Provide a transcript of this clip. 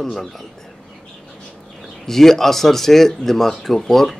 ना डाल दे। ये असर से दिमाग के ऊपर।